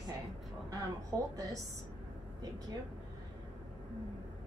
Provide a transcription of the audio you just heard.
Okay. Hold this. Thank you.